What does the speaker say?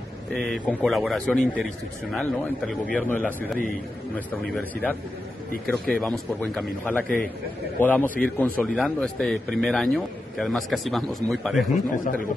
Con colaboración interinstitucional, ¿no?, entre el gobierno de la ciudad y nuestra universidad, y creo que vamos por buen camino. Ojalá que podamos seguir consolidando este primer año, que además casi vamos muy parejos, ¿no?, entre el